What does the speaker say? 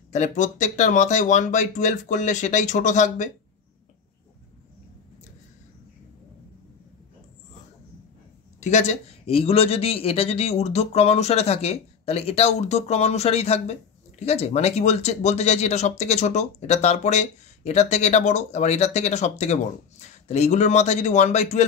তাহলে প্রত্যেকটার মাথায় 1/12 করলে সেটাই ছোট থাকবে। ঠিক আছে, এইগুলো যদি, এটা যদি ঊর্ধ্বক্রমানুসারে থাকে তাহলে এটা ঊর্ধ্বক্রমানুসারেই থাকবে। ঠিক আছে, মানে কি বলতে চাইছি, এটা সব থেকে ছোটো, এটা তারপরে এটার থেকে এটা বড়, আবার এটার থেকে এটা সব থেকে বড়। তাহলে এইগুলোর মাথায় যদি 1/12।